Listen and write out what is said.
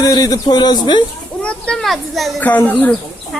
Neleriydi Poyraz Bey? Unuttum adlarını. Kanguru.